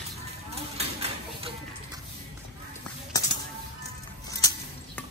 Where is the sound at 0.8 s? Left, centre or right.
Centre.